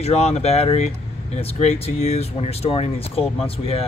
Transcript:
Draw on the battery, and it's great to use when you're storing in these cold months we have.